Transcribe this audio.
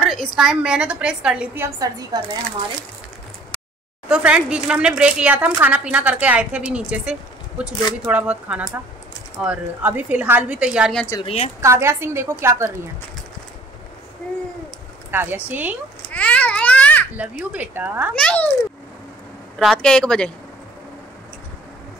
इस टाइम मैंने तो प्रेस कर ली थी, अब सर जी कर रहे हैं हमारे। तो फ्रेंड्स बीच में हमने ब्रेक लिया था, हम खाना पीना करके आए थे अभी नीचे से, कुछ जो भी थोड़ा बहुत खाना था। और अभी फ़िलहाल भी तैयारियां चल रही हैं। काव्या सिंह देखो क्या कर रही हैं। काव्या सिंह लव you बेटा। रात के 1 बजे।